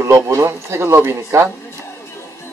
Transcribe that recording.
글러브는 새 글러브니까.